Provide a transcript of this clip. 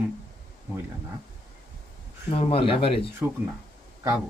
মহিলা না, normal, average, শুকনা, কাবু।